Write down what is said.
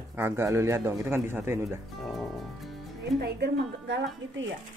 Agak lu lihat dong, itu kan disatuin udah. Oh. Ini tiger mah galak gitu ya?